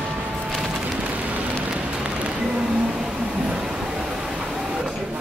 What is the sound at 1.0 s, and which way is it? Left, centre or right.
Rain on surface, right.